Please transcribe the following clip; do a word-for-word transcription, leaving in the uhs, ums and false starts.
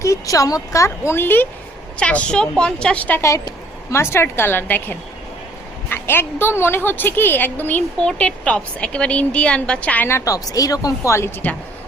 কি চমৎকার, অনলি চারশো পঞ্চাশ টাকায়। মাস্টার্ড কালার দেখেন, একদম মনে হচ্ছে কি একদম ইম্পোর্টেড টপস, একেবারে ইন্ডিয়ান বা চায়না টপস, এইরকম কোয়ালিটিটা।